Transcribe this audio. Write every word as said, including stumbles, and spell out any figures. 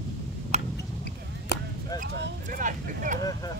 That's bad.